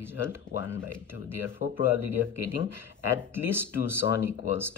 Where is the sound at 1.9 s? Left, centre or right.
Left.